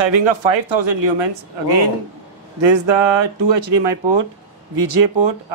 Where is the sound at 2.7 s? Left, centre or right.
Right.